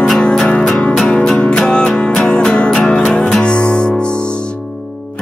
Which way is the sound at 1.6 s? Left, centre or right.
Centre.